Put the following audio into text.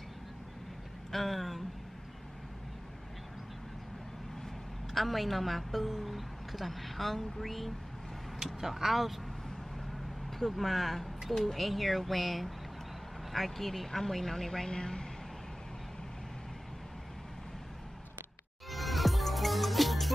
I'm waiting on my food because I'm hungry. So I'll put my food in here when I get it. I'm waiting on it right now.